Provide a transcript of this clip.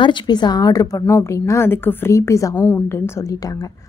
Large pizza order பண்ணோம் அப்படின்னா அதுக்கு ஃப்ரீ பீஸாவும் உண்டுன்னு சொல்லிட்டாங்க.